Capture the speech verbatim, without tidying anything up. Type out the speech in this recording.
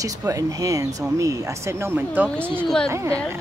She's putting hands on me. I said, "No me toques." And she goes, "Ah."